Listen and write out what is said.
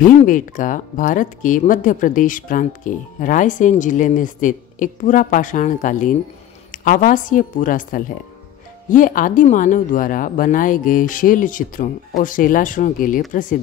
भीमबेटका भारत के मध्य प्रदेश प्रांत के रायसेन जिले में स्थित एक पुरापाषाणकालीन आवासीय पुरा स्थल है। ये आदि मानव द्वारा बनाए गए शैल चित्रों और शैलाश्रयों के लिए प्रसिद्ध।